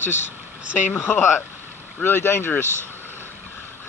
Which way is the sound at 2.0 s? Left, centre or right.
Left.